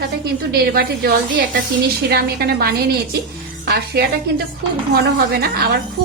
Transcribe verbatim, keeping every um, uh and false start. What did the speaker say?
সাথে কিন্তু দেড় বাটি জল দিয়ে একটা চিনির শিরা আমি এখানে বানিয়ে নিয়েছি। আর শিরাটা কিন্তু খুব ঘন হবে না, আবার খুব।